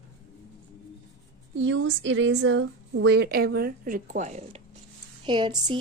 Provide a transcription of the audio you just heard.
Use eraser wherever required. Here see,